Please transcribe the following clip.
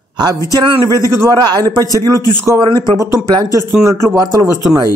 ఆ విచారణ నివేదిక ద్వారా ఆయనపై చర్యలు తీసుకోవాలని ప్రభుత్వం ప్లాన్ చేస్తున్నట్లు వార్తలు వస్తున్నాయి.